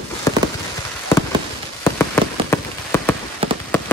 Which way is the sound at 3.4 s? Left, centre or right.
Centre.